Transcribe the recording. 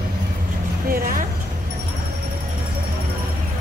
Mira.